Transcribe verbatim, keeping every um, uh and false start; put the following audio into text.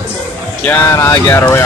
Can I get a